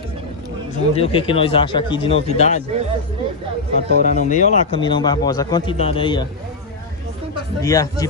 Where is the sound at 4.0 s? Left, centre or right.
Left.